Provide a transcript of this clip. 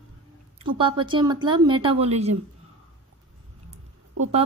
उपापचय मतलब मेटाबॉलिज्म।